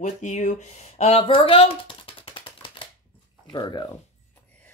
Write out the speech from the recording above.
With you. Virgo? Virgo.